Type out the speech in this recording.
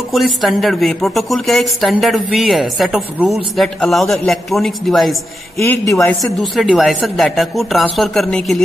Protocol is standard way. Protocol क्या एक standard वे है, set of rules that allow the electronics device, एक device से दूसरे डिवाइस तक डाटा को ट्रांसफर करने के लिए।